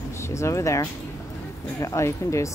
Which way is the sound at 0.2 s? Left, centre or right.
Left.